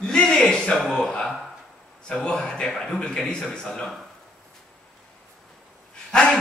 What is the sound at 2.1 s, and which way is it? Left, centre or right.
Speech, centre.